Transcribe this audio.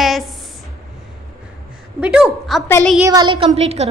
Yes Bittu, अब पहले ये वाले कंप्लीट करो।